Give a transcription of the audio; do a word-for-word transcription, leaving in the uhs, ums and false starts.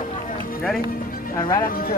Ready? All right, right after.